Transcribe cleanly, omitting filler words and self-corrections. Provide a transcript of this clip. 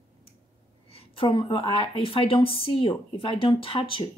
If I don't see you, if I don't touch you,